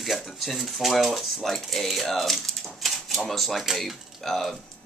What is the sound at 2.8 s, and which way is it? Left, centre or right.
Typewriter, centre.